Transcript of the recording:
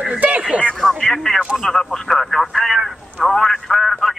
Всі об'єкти я буду запускати. Оце я говорю твердо.